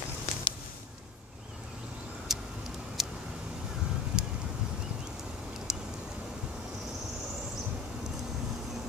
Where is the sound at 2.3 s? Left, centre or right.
Centre.